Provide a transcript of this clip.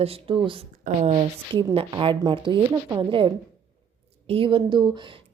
ಅಷ್ಟು ಸ್ಕೀಮ್ನ ಆ್ಯಡ್ ಮಾಡ್ತು. ಏನಪ್ಪ ಅಂದರೆ, ಈ ಒಂದು.